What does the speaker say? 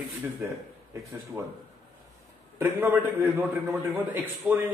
It is there, x raised to 1. Trigonometric, there is no trigonometric one. Exponential.